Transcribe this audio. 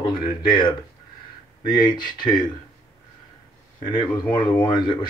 The Deb, the H2. And it was one of the ones that was